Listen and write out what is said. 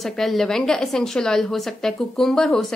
सकता है, lavender essential oil हो सकता है, कुकुम्बर हो सकता है।